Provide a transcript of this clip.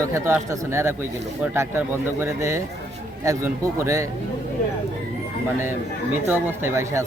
খেতে আসতেছে না, এরা কই গেল? পরে ট্রাক্টর বন্ধ করে দিয়ে একজন পুকুরে মানে মৃত অবস্থায় বাইসে আছে।